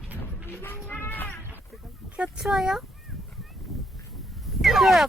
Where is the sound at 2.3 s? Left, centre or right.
Centre.